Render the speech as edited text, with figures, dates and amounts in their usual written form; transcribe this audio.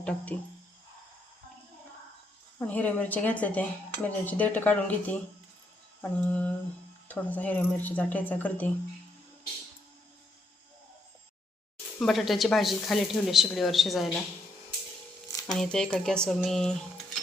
टाकते आणि हिरव्या मिरच्या घेतल्या, ते मिरच्याची देठ काढून घेते आणि थोडासा हिरव्या मिरचीचा ठेचा करते. बटाट्याची भाजी खाली ठेवली शेगडीवर शिजायला आणि इथे एका गॅसवर मी.